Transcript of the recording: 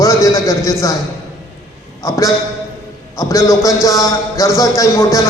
बळ देणं गरजेचं आहे. आपल्या आपल्या लोकांच्या गरजा काही मोठ्या.